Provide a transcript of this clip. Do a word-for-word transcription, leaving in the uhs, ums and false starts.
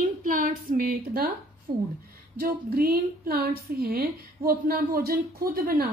Plants make the food. जो green plants हैं वो अपना भोजन खुद बना।